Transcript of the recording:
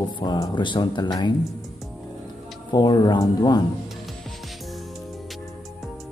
Of horizontal line for round 1.